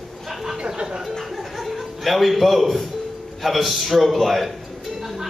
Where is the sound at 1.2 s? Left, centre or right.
Centre.